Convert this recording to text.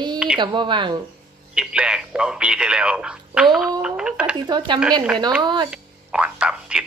ก็บ่ว่าง คลิปแรก 2 ปีที่แล้ว โอ้ ปะติโท จำแม่นแท้เนาะ ฮ้อนตับ ติ